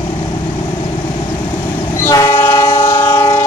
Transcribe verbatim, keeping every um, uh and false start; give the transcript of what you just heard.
(no speech)